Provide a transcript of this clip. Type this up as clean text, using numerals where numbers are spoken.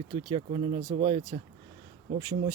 Тут як вони називаються. В общем, ось.